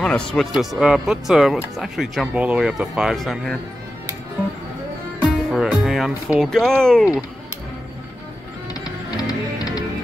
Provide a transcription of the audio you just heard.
I'm gonna switch this up. Let's actually jump all the way up to 5 cent here for a handful. Go!